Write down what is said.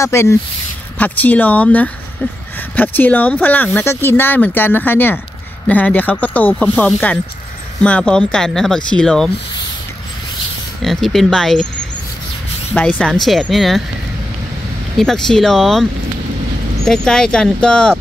เป็น ผักชีล้อมนะ ผักชีล้อมฝรั่งนะก็กินได้เหมือนกันนะคะ เนี่ยนะคะเดี๋ยวเขาก็โตพร้อมๆกัน มาพร้อมกันนะคะผักชีล้อม นะที่เป็นใบสามแฉกเนี่ยนะ นี่ผักชีล้อม ใกล้ๆกันก็